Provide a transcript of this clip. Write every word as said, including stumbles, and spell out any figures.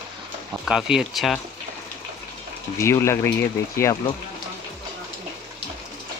और काफ़ी अच्छा व्यू लग रही है, देखिए आप लोग।